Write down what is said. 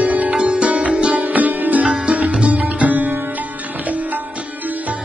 (no speech)